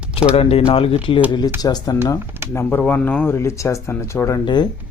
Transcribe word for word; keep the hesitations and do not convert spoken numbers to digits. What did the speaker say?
చూడండి, ఈ నాలుగిట్లు రిలీజ్ చేస్తాను. Number one release చేస్తాను చూడండి.